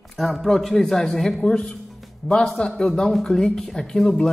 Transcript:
Para utilizar esse recurso, basta eu dar um clique aqui no